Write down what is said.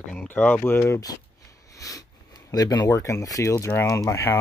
Fucking cobwebs. They've been working the fields around my house.